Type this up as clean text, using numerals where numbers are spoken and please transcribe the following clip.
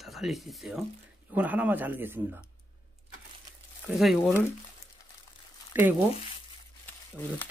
다 살릴 수 있어요. 이건 하나만 자르겠습니다. 그래서 이거를 빼고 여기서.